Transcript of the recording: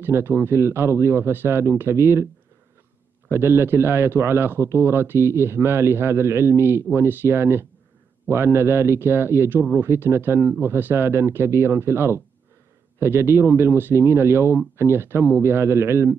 فتنة في الأرض وفساد كبير. فدلت الآية على خطورة إهمال هذا العلم ونسيانه، وأن ذلك يجر فتنة وفسادا كبيرا في الأرض. فجدير بالمسلمين اليوم أن يهتموا بهذا العلم.